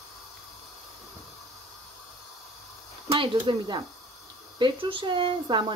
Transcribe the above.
من اجازه می‌دم بجوشه. زمان.